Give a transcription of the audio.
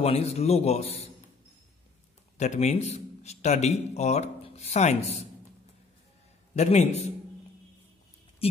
One is logos, that means study or science. That means